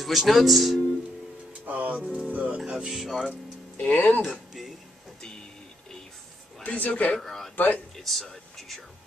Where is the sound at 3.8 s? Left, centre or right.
Left.